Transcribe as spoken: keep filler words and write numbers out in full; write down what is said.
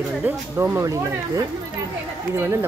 வந்து டோமவழியில் இருக்குது. இது வந்து இந்த.